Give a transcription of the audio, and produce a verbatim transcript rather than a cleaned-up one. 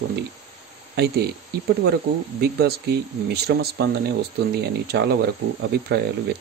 అయితే ఇప్పటి వరకు బిగ్ బాస్కి మిశ్రమ స్పందనే వస్తుంది అని చాలా వరకు అభిప్రాయాలు వ్యక్తం.